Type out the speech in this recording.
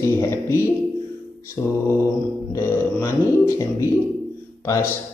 Happy, so the money can be passed.